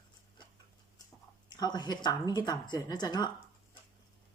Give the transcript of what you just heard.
เฮาก็เฮ็ดตามมีตามเกิดนะจ๊ะเนาะ